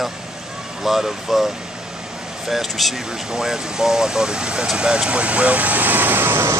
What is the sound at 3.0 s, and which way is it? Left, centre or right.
Speech, centre.